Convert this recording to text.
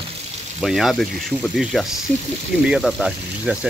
Banhada de chuva desde as 5:30 da tarde, 17.